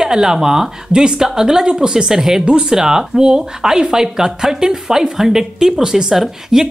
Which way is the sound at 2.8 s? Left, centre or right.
Centre.